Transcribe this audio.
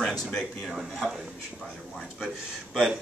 Friends who make Pinot in Napa, you should buy their wines. But